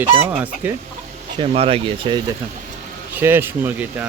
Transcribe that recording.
এটাও আজকে সে মারা গিয়েছে। এই দেখেন শেষ মুরগিটা।